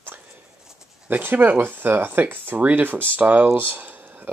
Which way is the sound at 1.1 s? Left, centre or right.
Right.